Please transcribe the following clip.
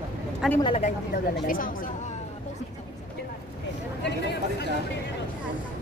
Ah, hindi mo lalagay. Hindi daw lalagay.